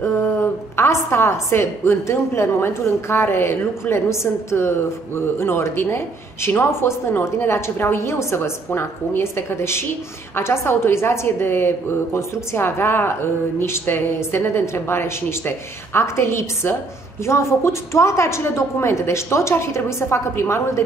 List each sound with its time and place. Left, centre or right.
0.0 s a woman's voice: left